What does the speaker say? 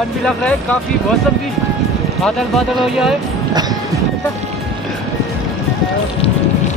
भी लग रहा है काफी, मौसम भी बादल बादल हो गया है।